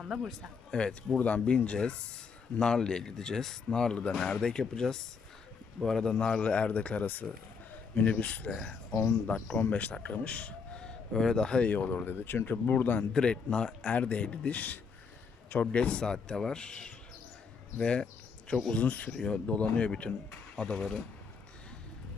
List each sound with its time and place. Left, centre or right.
0.0 s speech: centre
0.7 s speech: centre
8.4 s speech: centre
11.1 s speech: centre
11.7 s speech: left
13.1 s speech: centre
18.7 s speech: left